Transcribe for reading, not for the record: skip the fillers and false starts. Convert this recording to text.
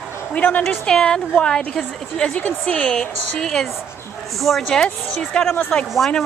We don't understand why, because as you can see, she is gorgeous. She's got almost like wine.